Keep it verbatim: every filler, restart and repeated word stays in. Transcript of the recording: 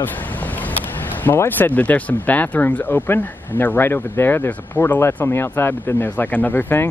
My wife said that there's some bathrooms open and they're right over there. There's a portalettes on the outside, but then there's like another thing.